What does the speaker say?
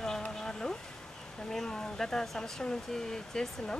వాళ్ళు మేము గత సంవత్సరం నుంచి చేస్తున్నాం.